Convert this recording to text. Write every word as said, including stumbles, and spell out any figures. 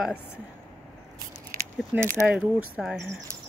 से कितने सारे रूट्स आए हैं।